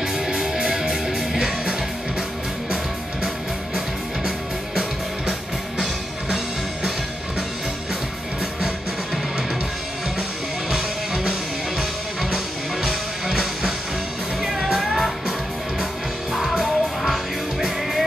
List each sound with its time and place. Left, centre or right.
0.6 s music: centre
10.7 s music: centre
16.3 s music: centre